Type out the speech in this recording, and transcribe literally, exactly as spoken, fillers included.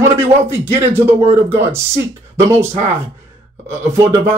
Want to be wealthy? Get into the word of God. Seek the Most High uh, for divine.